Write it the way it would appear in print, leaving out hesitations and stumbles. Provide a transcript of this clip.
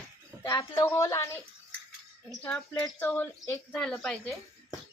त्यातलं होल आणि ह्या प्लेटचं होल एक झालं पाहिजे.